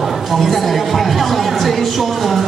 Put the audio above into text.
我们再来看像这一双呢。